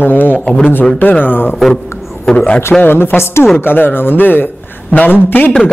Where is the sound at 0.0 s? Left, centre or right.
Left.